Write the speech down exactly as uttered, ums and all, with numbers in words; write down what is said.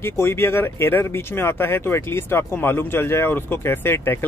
कि कोई भी अगर एरर बीच में आता है तो एटलीस्ट आपको मालूम चल जाए और उसको कैसे टैकल।